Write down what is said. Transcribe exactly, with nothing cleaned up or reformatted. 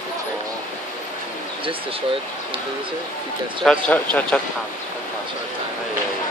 Just a short interview, sir. Few questions. Short, short, short, short time. Short time. Short time. Yeah, yeah.